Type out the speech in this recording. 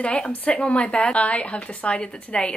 Today I'm sitting on my bed. I have decided that today